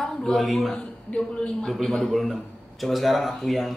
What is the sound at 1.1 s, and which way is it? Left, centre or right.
Speech, left.